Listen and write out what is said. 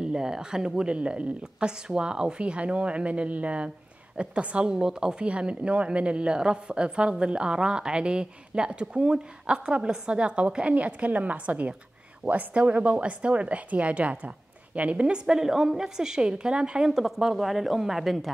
خلينا نقول القسوة، أو فيها نوع من التسلط، أو فيها من نوع من فرض الآراء عليه، لا، تكون أقرب للصداقة، وكأني أتكلم مع صديق وأستوعبه وأستوعب احتياجاته. يعني بالنسبة للأم نفس الشيء، الكلام حينطبق برضو على الأم مع بنتها.